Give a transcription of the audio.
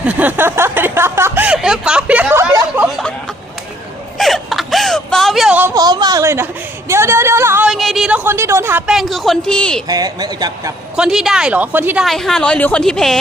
เดี๋ยวป๋าเบี้ยว ป๋าเบี้ยวของผมมากเลยนะ เดี๋ยวเดี๋ยวเดี๋ยวเราเอายังไงดี แล้วคนที่โดนทาแป้งคือคนที่ แพ้ไม่ จับ จับ คนที่ได้เหรอ คนที่ได้ 500 หรือคนที่แพ้